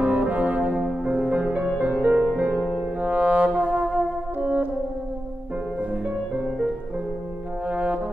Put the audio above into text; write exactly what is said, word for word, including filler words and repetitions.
(no speech)